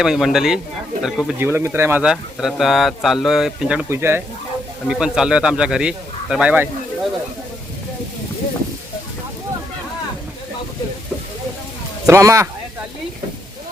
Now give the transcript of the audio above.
मंडळी, तर खूप जीवलग मित्र आहे माझा. तर आता चाललोय, त्यांच्याकडे पूजा आहे, तर मी पण चाललोय आता आमच्या घरी. तर bye bye. Sir मामा.